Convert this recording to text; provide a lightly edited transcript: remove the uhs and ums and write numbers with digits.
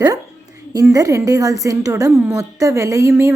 இந்த 2.25 சென்ட்டோட மொத்த விலையுமே.